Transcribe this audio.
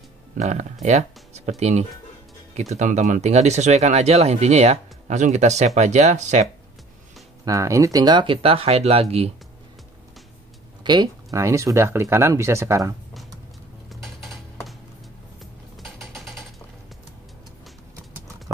Nah, ya, seperti ini. Gitu teman-teman. Tinggal disesuaikan aja lah intinya ya. Langsung kita save aja, save. Nah, ini tinggal kita hide lagi. Oke, nah ini sudah klik kanan bisa sekarang.